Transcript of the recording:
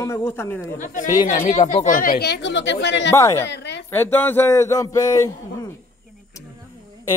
No me gusta, mire. Sí, ni a mí tampoco, don Pey. Que es como que fuera la Vaya, entonces, don Pey.